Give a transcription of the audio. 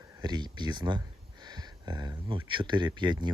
Рій пізно. Ну, 4-5 днів.